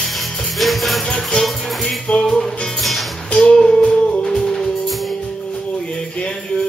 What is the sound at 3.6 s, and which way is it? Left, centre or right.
Music, centre.